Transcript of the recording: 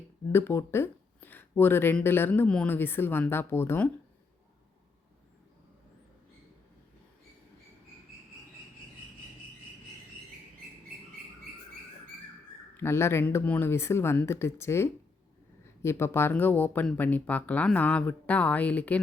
Lid போட்டு ஒரு 2லேருந்து 3 whistle வந்தால் போதும். நல்லா 2-3 விசில் வந்துட்டுச்சு. இப்போ பாருங்கள், ஓப்பன் பண்ணி பார்க்கலாம். நான் விட்ட ஆயிலுக்கே.